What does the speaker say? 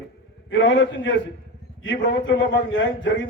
మీరు ఆలోచన చేసి ఈ ప్రభుత్వంలో మాకు న్యాయం జరిగింది.